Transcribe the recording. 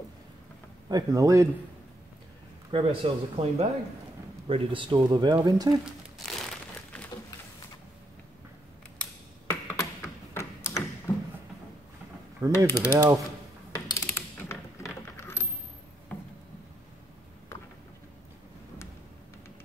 Open the lid, grab ourselves a clean bag, ready to store the valve into. Remove the valve.